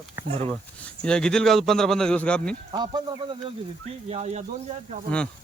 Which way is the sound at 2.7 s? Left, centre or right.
Centre.